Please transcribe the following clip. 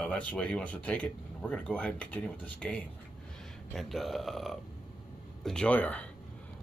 That's the way he wants to take it. And we're going to go ahead and continue with this game and enjoy our